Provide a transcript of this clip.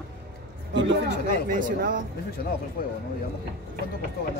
Y friccionado el juego, mencionaba. ¿No? Muy friccionado fue el juego, ¿no? Digamos que ¿cuánto costó ganar?